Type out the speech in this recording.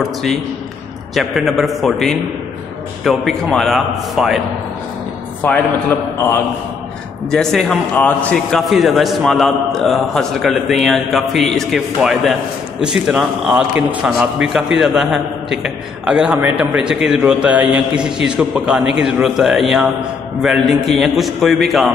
3, chapter number 14, topic हमारा fire. Fire मतलब आग। जैसे हम आग से काफ़ी ज़्यादा इस्तेमालात हासिल कर लेते हैं, काफ़ी इसके फ़ायदे हैं, उसी तरह आग के नुकसानात भी काफ़ी ज़्यादा हैं। ठीक है, अगर हमें टेम्परेचर की ज़रूरत है या किसी चीज़ को पकाने की ज़रूरत है या वेल्डिंग की या कुछ कोई भी काम।